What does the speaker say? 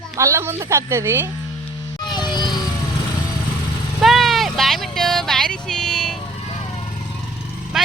మళ్ళీ ముందుకు వస్తుంది. Bye bye Mittu, bye Rishi.